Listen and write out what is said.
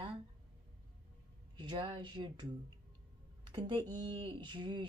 Georges. 근데 이